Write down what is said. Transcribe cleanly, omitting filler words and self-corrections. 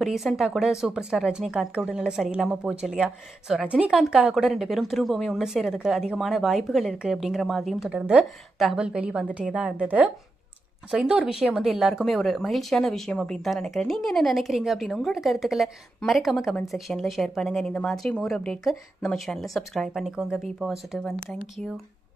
ரீசெண்டாக கூட super star ரஜினிகாந்த்க்கு உடல்நிலை சரியில்லாமல் போச்சு இல்லையா? ஸோ ரஜினிகாந்த்காக கூட ரெண்டு பேரும் திரும்பவுமே ஒன்று சேரதுக்கு அதிகமான வாய்ப்புகள் இருக்குது அப்படிங்கிற மாதிரியும் தொடர்ந்து தகவல் வெளி வந்துட்டே தான் இருந்தது. ஸோ இந்த ஒரு விஷயம் வந்து எல்லாருக்குமே ஒரு மகிழ்ச்சியான விஷயம் அப்படின்னு தான் நினைக்கிறேன். நீங்கள் என்ன நினைக்கிறீங்க அப்படின்னு உங்களோட கருத்துக்களை மறக்காம கமெண்ட் செக்ஷனில் ஷேர் பண்ணுங்க. இந்த மாதிரி மோர் அப்டேட்க்கு நம்ம சேனலை சப்ஸ்கிரைப் பண்ணிக்கோங்க. Be positive and thank you.